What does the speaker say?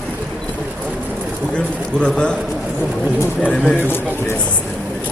Bugün burada Oluk Eleme Tesislerinde.